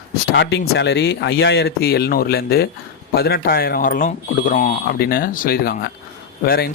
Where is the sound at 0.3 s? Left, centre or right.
Left.